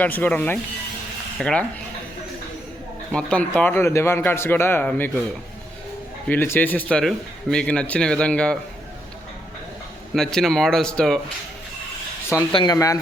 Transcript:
Cards కూడా ఉన్నాయి ఇక్కడ. మొత్తం టోటల్ దివాన్ కార్డ్స్ కూడా మీకు వీళ్ళు చేసిస్తారు. మీకు నచ్చిన విధంగా, నచ్చిన మోడల్స్తో సొంతంగా.